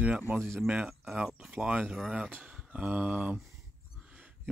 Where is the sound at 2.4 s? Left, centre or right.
Right.